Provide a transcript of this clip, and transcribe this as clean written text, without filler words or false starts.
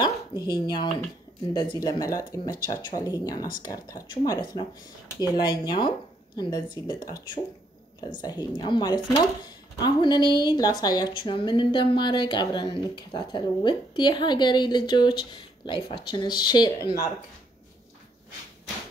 ይሄኛውን እንደዚህ ለመላጥ ይመቻችኋል። ይሄኛውን አስቀርታችሁ ማለት ነው። የላይኛውን እንደዚህ ልጣችሁ ከዛ ይሄኛውን ማለት ነው። አሁን እኔ ላሳያችሁ ነው ምን እንደማደርግ፣ አብረን እንከታተል። ውድ የሀገሬ ልጆች life ኣችንን share እናርግ።